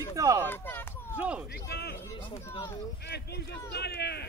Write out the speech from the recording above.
Wiktor! Rzuć! Ej, punkt zostaje!